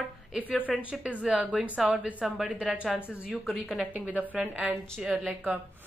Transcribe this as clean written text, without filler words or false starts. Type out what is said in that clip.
If your friendship is going sour with somebody, there are chances you reconnecting with a friend and